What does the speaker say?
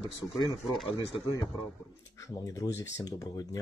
Кодексу України про адміністративні правопорушення. Шановні друзі, всім доброго дня.